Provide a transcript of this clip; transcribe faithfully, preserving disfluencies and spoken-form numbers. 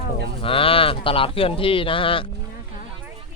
ผมอ่าตลาดเคลื่อนที่นะฮะ